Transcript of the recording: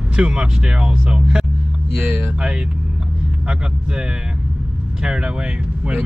Too much there also. Yeah. I got carried away when